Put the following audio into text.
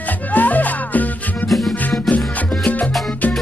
(no speech)